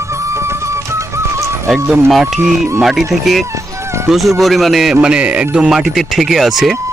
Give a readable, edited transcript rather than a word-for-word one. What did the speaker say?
একদম মাটি থেকে প্রচুর পরিমাণে, মানে একদম মাটিতে ঠেকে আছে।